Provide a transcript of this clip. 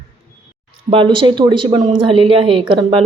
बालुशाही थोडीशी बनवून झालेली आहे, कारण.